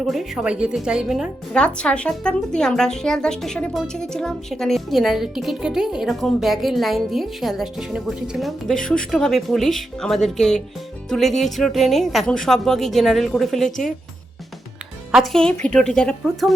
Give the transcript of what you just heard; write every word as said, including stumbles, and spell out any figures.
করে সবাই যেতে চাইবে না। রাত সাড়ে সাতটার মধ্যে আমরা শিয়ালদা স্টেশনে পৌঁছে গেছিলাম। সেখানে জেনারেল টিকিট কেটে এরকম ব্যাগের লাইন দিয়ে শিয়ালদা স্টেশনে বসেছিলাম। বেশ সুষ্ঠুভাবে পুলিশ আমাদেরকে তুলে দিয়েছিল ট্রেনে। এখন সব বগি জেনারেল করে ফেলেছে। আজকে এই ভিডিওটি যারা প্রথম